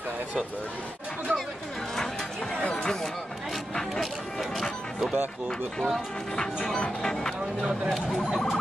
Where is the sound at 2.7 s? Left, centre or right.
Centre.